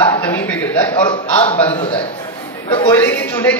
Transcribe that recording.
जमीन पे गिर जाए और आग बंद हो जाए। तो कोयले के चूल्हे।